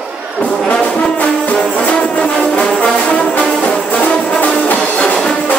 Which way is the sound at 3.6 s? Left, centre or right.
Left.